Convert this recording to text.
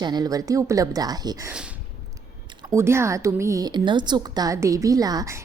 चॅनलवरती उपलब्ध आहे. उद्या तुम्ही न चुकता देवीला.